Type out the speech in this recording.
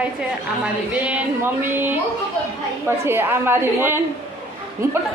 છે આ મારી બેન, મમ્મી, પછી આ મારી બેન.